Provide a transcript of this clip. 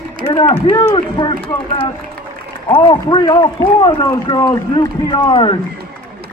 In a huge personal best. All three, all four of those girls, new PRs.